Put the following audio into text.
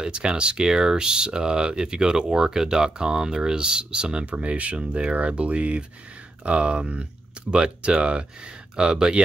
It's kind of scarce. If you go to Orqa.com, there is some information there, I believe. But yeah,